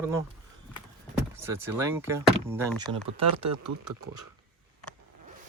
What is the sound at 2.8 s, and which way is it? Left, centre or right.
Speech, centre.